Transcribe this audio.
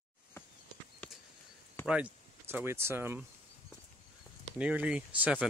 Right, so it's nearly 7.